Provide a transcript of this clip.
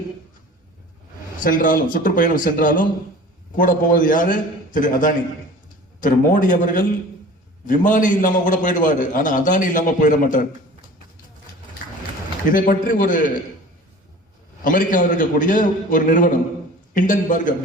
சென்றாலும், சுற்றுப்பயணம் சென்றாலும் கூட போவது யாரு? திரு அதானி. திரு மோடி அவர்கள் விமானி இல்லாம கூட போயிடுவாரு, ஆனா அதானி இல்லாம போயிட மாட்டார். இதை பற்றி ஒரு அமெரிக்காவில் இருக்கக்கூடிய ஒரு நிறுவனம் ஹிண்டன்பர்க்.